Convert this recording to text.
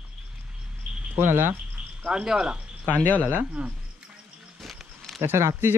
कोण आला? कांदेवाला. कांद्यावाला आला. त्याच्या रात्रीचे.